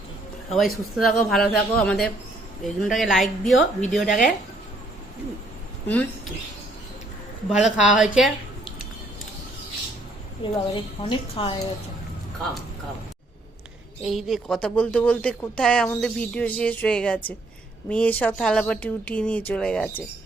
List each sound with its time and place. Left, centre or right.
0.5 s speech: centre
7.5 s speech: centre
10.4 s a woman's voice: left
14.0 s speech: centre